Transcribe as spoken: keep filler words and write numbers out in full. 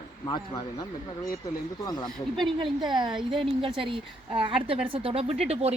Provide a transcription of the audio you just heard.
March மாதம் தான். மற்ற ஏப்ரல்லேருந்து தொடங்கலாம். இப்போ நீங்கள் இந்த இதை நீங்கள் சரி அஹ், அடுத்த வருஷத்தோட விட்டுட்டு போறீங்க.